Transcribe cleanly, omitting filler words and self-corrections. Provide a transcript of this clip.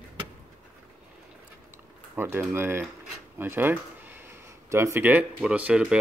Right down there. Okay. Don't forget what I said about